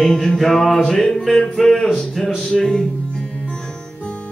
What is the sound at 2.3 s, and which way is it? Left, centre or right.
Music, left.